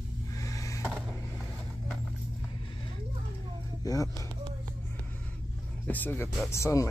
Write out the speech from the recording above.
Yep. They still got that sun.